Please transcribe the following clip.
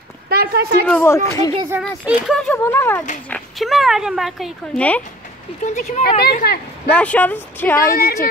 Berkay sen Tipe bak. Orada gezemezsin. İlk önce bana ver diyeceğim. Kime verdin Berkay ilk önce? Ne? İlk önce kime verdin? Berkay. Ben şu an şahidi.